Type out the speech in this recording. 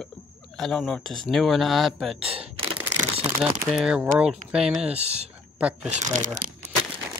I don't know if this is new or not, but it says up there, world famous breakfast flavor.